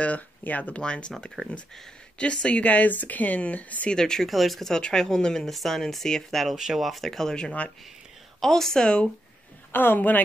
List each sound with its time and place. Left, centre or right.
0.0 s speech: left
0.8 s speech: centre
2.1 s speech: left
3.9 s speech: centre
4.3 s speech: centre
6.5 s speech: centre
6.9 s speech: centre; by 7.7 s left
8.4 s speech: centre
9.7 s speech: left